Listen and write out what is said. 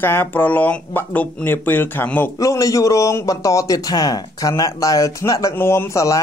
ការប្រឡងបាក់ឌុបនាពេលខាងមុខ។ លោកនាយករងបន្តទៀតថា ខណៈដែលថ្នាក់ដឹកនាំសាលា